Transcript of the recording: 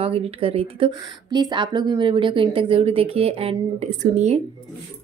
Edit कर रही थी। तो प्लीज़ आप लोग भी मेरे वीडियो को एंड तक ज़रूर देखिए एंड सुनिए।